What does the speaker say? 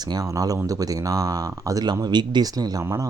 அதனால் வந்து பார்த்திங்கன்னா அது இல்லாமல் வீக் டேஸ்லையும் இல்லாமல் நான்.